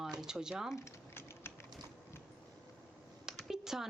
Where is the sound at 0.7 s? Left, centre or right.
Left.